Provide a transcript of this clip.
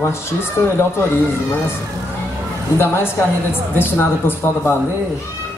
O artista, ele autoriza, mas ainda mais que a renda é destinada para o Hospital da Baleia.